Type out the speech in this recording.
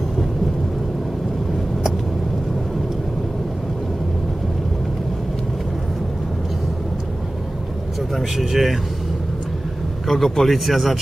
Co tam się dzieje? Kogo policja zatrzyma?